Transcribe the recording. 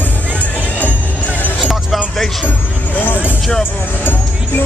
Fox Foundation, Cherubim.